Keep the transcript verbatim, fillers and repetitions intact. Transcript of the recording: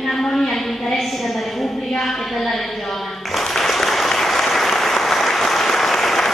In armonia agli interessi della Repubblica e della Regione.